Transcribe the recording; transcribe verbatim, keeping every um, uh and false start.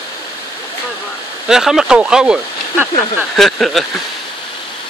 يا خامي قوقاوة.